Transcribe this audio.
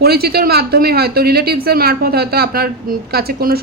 পরিচিতর মাধ্যমে হয়তো, রিলেটিভসের মারফত হয়তো আপনার কাছে কোনো।